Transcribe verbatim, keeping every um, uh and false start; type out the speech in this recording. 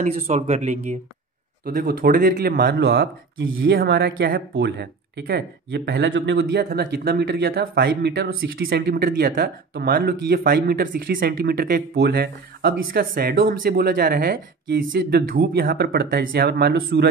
से सॉल्व कर लेंगे। तो देखो थोड़ी देर के लिए मान लो आप कि ये हमारा क्या है, पोल है, ठीक है। ये पहला जो अपने को दिया था ना, कितना मीटर दिया था, फाइव मीटर और सिक्सटी सेंटीमीटर दिया था। तो मान लो कि ये five metre sixty centimetre का एक पोल है। अब इसका शैडो हमसे बोला जा रहा है कि इससे जब धूप यहाँ पर पड़ता है, जैसे यहाँ पर मान लो सूरज।